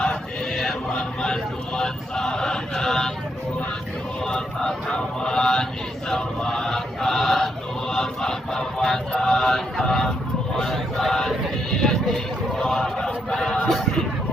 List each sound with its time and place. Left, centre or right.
0.5 s music: centre
0.9 s a sound: left
4.3 s mantra: centre
6.1 s chant: centre
9.1 s a sound: centre
13.7 s music: centre